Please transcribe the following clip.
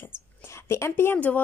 The MPM.